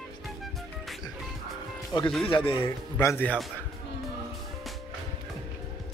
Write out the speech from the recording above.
Okay, so these are the brands they have.